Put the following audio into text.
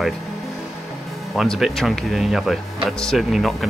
One's a bit chunkier than the other. That's certainly not going